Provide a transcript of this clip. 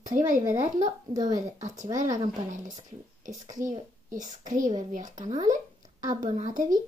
Prima di vederlo dovete attivare la campanella, iscrivervi al canale, abbonatevi.